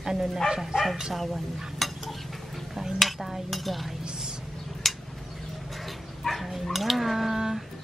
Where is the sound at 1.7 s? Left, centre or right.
Centre.